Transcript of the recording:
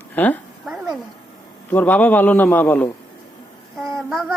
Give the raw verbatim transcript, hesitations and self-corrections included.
হ্যাঁ? মারবে না। তোমার বাবা ভালো না মা ভালো? বাবা।